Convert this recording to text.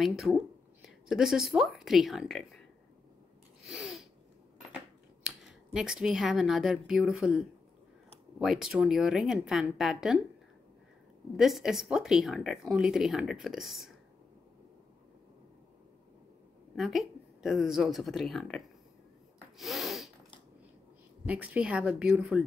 Through. So this is for 300. Next we have another beautiful white stone earring and fan pattern. This is for 300, only 300 for this. Okay, this is also for 300. Next we have a beautiful